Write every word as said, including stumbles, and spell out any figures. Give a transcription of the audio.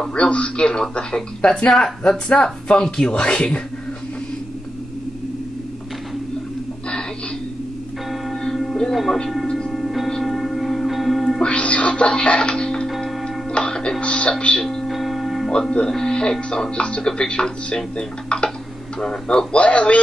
Real skin, what the heck? That's not, that's not funky looking. What the heck? What is that Martian? What the heck? Inception. What the heck? Someone just took a picture of the same thing. Alright. Oh, what?